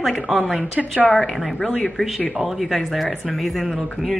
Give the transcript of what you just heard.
Like an online tip jar, and I really appreciate all of you guys there. It's an amazing little community.